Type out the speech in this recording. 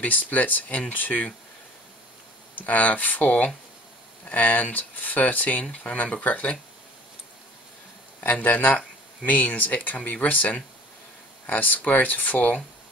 Be split into 4 and 13, if I remember correctly, and then that means it can be written as square root of 4.